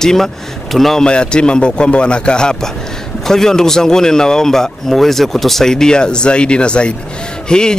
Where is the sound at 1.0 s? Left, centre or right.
Centre.